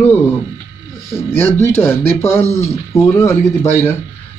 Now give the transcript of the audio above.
यहाँ दुईवटा, नेपालको र अलिकति बाहिर।